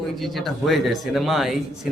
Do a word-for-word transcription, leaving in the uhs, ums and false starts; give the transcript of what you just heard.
ওই যে যেটা হয়ে যায় সিনেমা, এই।